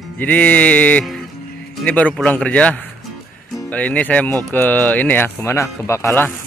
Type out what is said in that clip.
Jadi ini baru pulang kerja. Kali ini saya mau ke ini ya, kemana? Ke Bakala.